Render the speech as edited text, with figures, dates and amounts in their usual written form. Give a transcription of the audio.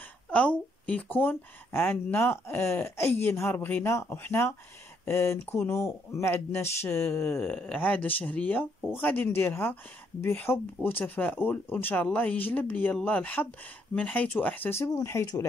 أو يكون عندنا اي نهار بغينا وحنا نكونوا ما عندناش عادة شهرية، وغادي نديرها بحب وتفاؤل، وان شاء الله يجلب لي الله الحظ من حيث احتسب ومن حيث لا.